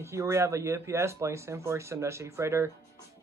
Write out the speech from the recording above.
Here we have a UPS Boeing 747-8 freighter.